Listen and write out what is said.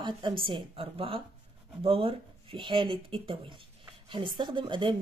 أمثال، 4 power في حالة التوالي. هنستخدم أداة.